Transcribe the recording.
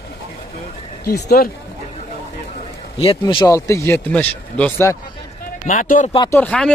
204 76 70 do'stlar. Motor, pator hamma.